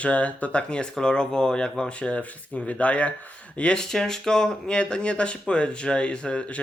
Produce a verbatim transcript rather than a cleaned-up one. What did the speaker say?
Że to tak nie jest kolorowo, jak wam się wszystkim wydaje. Jest ciężko, nie, nie da się powiedzieć, że, że